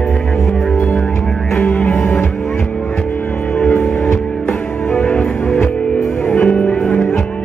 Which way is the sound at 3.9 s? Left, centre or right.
Left.